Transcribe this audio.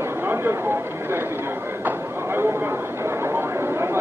I'm joking. He's actually joking. I woke up.